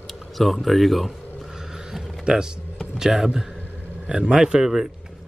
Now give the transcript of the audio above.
So there you go. That's Jab. And my favorite.